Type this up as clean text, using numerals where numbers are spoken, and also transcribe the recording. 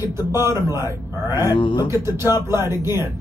At the bottom light, all right? Look at the top light again.